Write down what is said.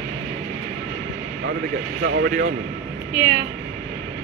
How did it get? Is that already on? Yeah.